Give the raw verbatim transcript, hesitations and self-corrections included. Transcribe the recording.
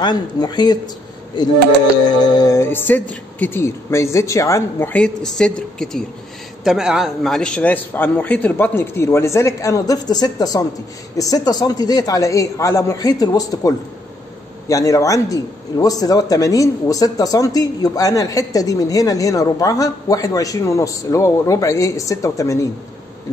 عن محيط الصدر كتير، ما يزيدش عن محيط الصدر كتير. تمام، معلش أنا اسف، عن محيط البطن كتير. ولذلك أنا ضفت ستة سنتي. ال ستة سنتي ديت على إيه؟ على محيط الوسط كله. يعني لو عندي الوسط دوت تمانين وستة سنتي، يبقى أنا الحتة دي من هنا لهنا ربعها واحد وعشرين ونص، اللي هو ربع إيه؟ ال ستة وتمانين.